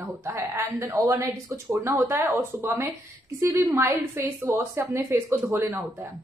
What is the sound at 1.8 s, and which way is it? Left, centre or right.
Speech, right.